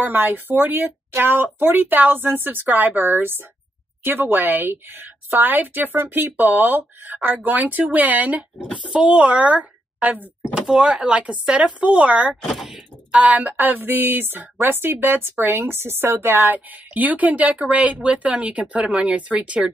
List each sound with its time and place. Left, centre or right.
0.0 s speech: right
7.3 s a sound: right
8.8 s speech: right
10.0 s a sound: right
10.5 s speech: centre
12.5 s speech: centre
13.1 s a sound: right
14.6 s speech: right
16.4 s speech: right